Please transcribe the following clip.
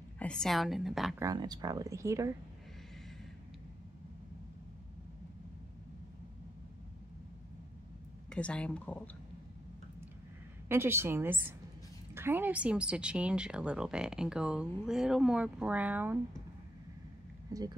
A sound in the background, it's probably the heater, because I am cold. Interesting, this kind of seems to change a little bit and go a little more brown as it